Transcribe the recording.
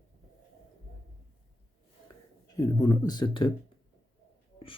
Şimdi bunu ısıtıp.